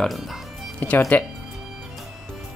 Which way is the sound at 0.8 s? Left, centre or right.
Left.